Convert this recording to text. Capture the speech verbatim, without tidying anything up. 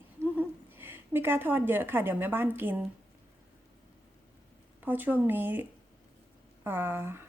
ไม่กล้าทอดเยอะค่ะ เดี๋ยวแม่บ้านกิน เพราะช่วงนี้